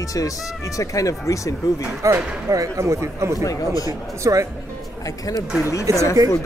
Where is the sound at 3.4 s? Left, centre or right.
Left.